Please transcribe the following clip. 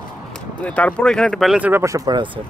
তারপরে এখানে একটা ব্যালেন্সের ব্যাপার স্যাপার আছে।